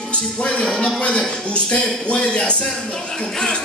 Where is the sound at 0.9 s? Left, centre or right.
Left.